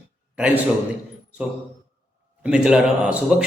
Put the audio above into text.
ట్రయల్స్లో ఉంది. సో మిత్రులారా, ఆ శుభ.